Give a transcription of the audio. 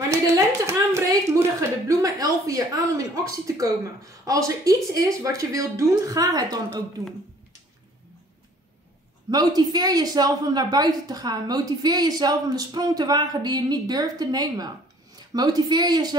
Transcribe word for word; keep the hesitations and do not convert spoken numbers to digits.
Wanneer de lente aanbreekt, moedigen de bloemenelfen je aan om in actie te komen. Als er iets is wat je wilt doen, ga het dan ook doen. Motiveer jezelf om naar buiten te gaan. Motiveer jezelf om de sprong te wagen die je niet durft te nemen. Motiveer jezelf.